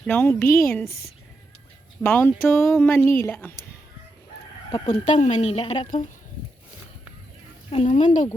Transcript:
Long beans. Bound to Manila. Papuntang Manila. Ara pa. Ano man daw.